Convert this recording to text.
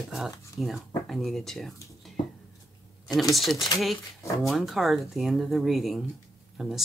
thought, you know, I needed to. And it was to take one card at the end of the reading from the